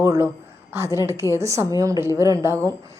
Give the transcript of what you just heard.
അതിനിടയ്ക്ക് ഏത് സമയവും ഡെലിവറി ഉണ്ടാകും.